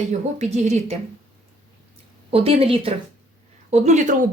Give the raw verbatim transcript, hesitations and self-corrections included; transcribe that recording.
Його підігріти. Один літр, одну літрову.